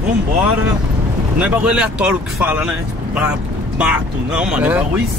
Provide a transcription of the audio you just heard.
Vambora. Não é bagulho aleatório que fala, né? Pra mato, não, mano. É bagulho.